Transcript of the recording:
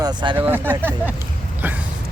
4 বাজে।